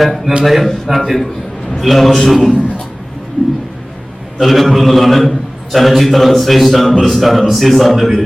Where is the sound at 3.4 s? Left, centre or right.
Left.